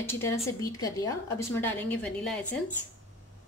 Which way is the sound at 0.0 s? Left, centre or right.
Centre.